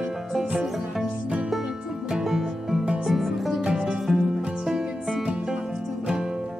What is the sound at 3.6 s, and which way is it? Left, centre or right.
Music, centre.